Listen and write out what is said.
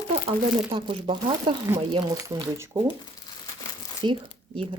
Але не також багато в моєму сундучку цих іграшок.